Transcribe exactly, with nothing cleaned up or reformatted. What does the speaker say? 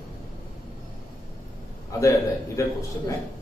ಅದೇ ಅದೇ ಇದೇ ಕ್ವಶನ್.